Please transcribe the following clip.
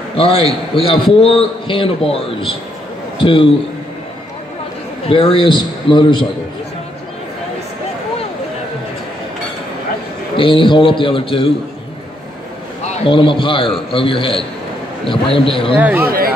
All right, we got 4 handlebars to various motorcycles. Danny, hold up the other 2. Hold them up higher over your head. Now bring them down.